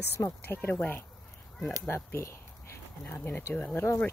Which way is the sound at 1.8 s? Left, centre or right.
Left.